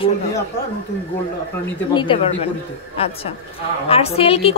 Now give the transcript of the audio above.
Gold দিয়ে আপনারা নতুন গোল্ড আপনারা নিতে পারবেন। আচ্ছা, আর সেল কি?